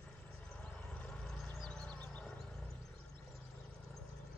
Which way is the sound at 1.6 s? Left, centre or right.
Centre.